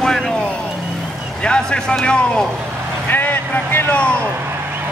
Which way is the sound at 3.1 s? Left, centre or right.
Left.